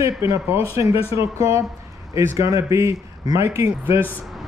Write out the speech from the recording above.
Step in upholstering this little car is gonna be making this